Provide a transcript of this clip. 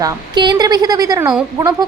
കേന്ദ്രവിഹിത വിതരണവും ഗുണഭോക്തൃ.